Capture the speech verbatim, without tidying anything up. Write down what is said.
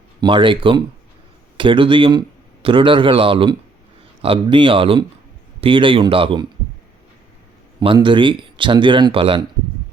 மழைக்கும் கெடுதியும் திருடர்களாலும் அக்னியாலும் பீடையுண்டாகும். மந்திரி சந்திரன் பலன்.